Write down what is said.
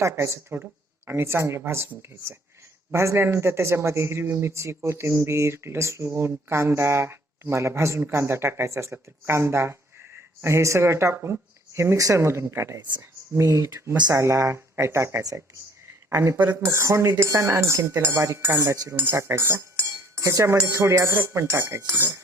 टाकायचं थोडं आणि चांगलं भाजून घ्यायचं. भाजल्यानंतर त्याच्यामध्ये हिरवी मिरची, कोथिंबीर, लसूण, कांदा, तुम्हाला भाजून कांदा टाकायचा असला तर कांदा, हे सगळं टाकून हे मिक्सरमधून काढायचं. मीठ, मसाला काय टाकायचा आहे ते. आणि परत मग फोडणी देताना आणखीन त्याला बारीक कांदा चिरून टाकायचा. ह्याच्यामध्ये थोडी अद्रक पण टाकायची बरं.